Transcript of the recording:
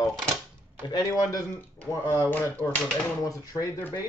If anyone doesn't want to, or if anyone wants to trade their base.